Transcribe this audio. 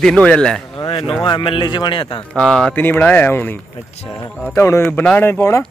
दिन होए हल्ले। हां, नमां एमएलए जे बनेआ तां। हां, तिनी बनाया हुन ही। अच्छा। हां, ते हुन बनाना ही पौना।